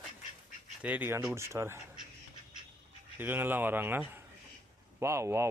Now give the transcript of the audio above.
தேடி கண்டுபிடிச்சிட்டாரு. இவங்கெல்லாம் வராங்க. வா வா.